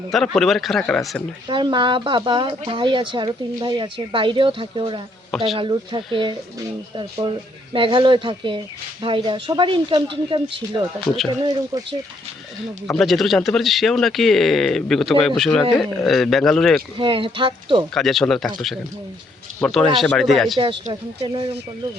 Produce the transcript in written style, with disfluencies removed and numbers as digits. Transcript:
তারা পরিবারে কারা কারা আছেন? তার মা, বাবা, ভাই আছে, আরো তিন ভাই আছে, বাইরেও থাকে ওরা, ব্যাঙ্গালোর থাকে, তারপর মেঘালয় থাকে ভাইরা, সবারই ইনকাম টিনকাম ছিল, তারপরে কেন এরকম করছে এখনো বুঝতে আমরা যেটুকু জানতে পারছি সেও নাকি বিগত কয়েক বছর আগে বেঙ্গালুরে হ্যাঁ, থাকতো, কাজের সন্ধানে থাকতো সেখানে, বর্তমানে এসে বাড়িতেই আছে। বাড়িতে আসলো, এখন কেন এরকম করলো?